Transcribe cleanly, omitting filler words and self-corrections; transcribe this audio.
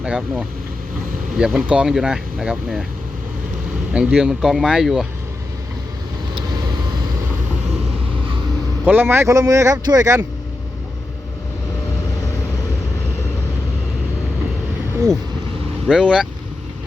นะครับนู่น เหยียบบนกองอยู่นะครับเนี่ย ยังยืนบนกองไม้อยู่ คนละไม้คนละมือครับช่วยกัน อู้ เร็วละ